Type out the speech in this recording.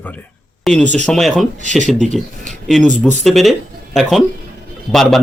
পারে। ইউনূসের সময় এখন শেষের দিকে। ইউনূস বুঝতে পেরে এখন বারবার।